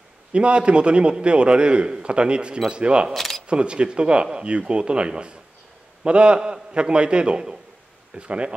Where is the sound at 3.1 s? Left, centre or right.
Centre.